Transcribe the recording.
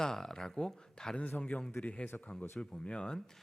라고 다른 성경들이 해석한 것을 보면